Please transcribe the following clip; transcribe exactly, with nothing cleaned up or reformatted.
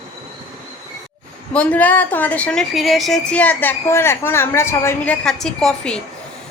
বন্ধুরা, তোমাদের সামনে ফিরে এসেছি। আর দেখো, এখন আমরা সবাই মিলে খাচ্ছি কফি।